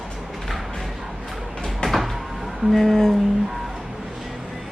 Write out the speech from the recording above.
1